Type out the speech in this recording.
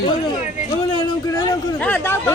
হ্যাঁ, দাও।